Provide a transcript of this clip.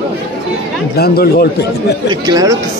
Dando el golpe. Claro que sí.